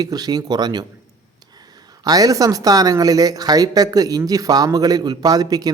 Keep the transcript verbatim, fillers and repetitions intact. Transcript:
കൃഷിയും കുറഞ്ഞു. അയൽ സംസ്ഥാനങ്ങളിലെ ഹൈടെക് ഇഞ്ചി ഫാമുകളിൽ ഉൽപ്പാദിപ്പിക്കുന്ന.